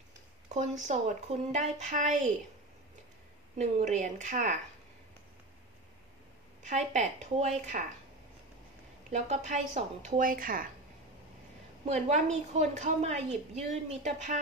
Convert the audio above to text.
คนโสดคุณได้ไพ่1เหรียญค่ะ ไพ่8ถ้วยค่ะ แล้วก็ไพ่2ถ้วยค่ะ เหมือนว่ามีคนเข้ามาหยิบยื่นมิตรภาพ